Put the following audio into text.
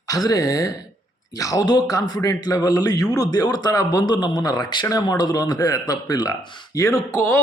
ಆದರೆ ಯಾವುದೋ ಕಾನ್ಫಿಡೆಂಟ್ ಲೆವೆಲಲ್ಲಿ ಇವರು ದೇವ್ರ ಥರ ಬಂದು ನಮ್ಮನ್ನು ರಕ್ಷಣೆ ಮಾಡಿದ್ರು ಅಂದರೆ ತಪ್ಪಿಲ್ಲ. ಏನಕ್ಕೋ.